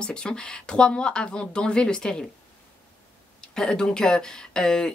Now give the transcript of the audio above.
3 mois avant d'enlever le stérilet. Donc